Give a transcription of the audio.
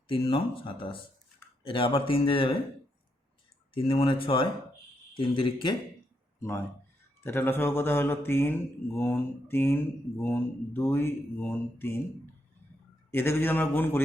3 নং 27। এটা আবার 3 দিয়ে যাবে, 3 দুগুণে 6, 3 তিরিককে 9। তো এটা লসাগু কথা হলো 3 গুণ 3 গুণ 2 গুণ 3। এদেরকে যদি আমরা গুণ করি।